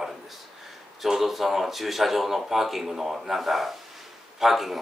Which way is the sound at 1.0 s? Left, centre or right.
Centre.